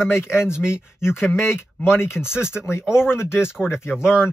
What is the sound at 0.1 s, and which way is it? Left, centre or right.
A man's voice, left.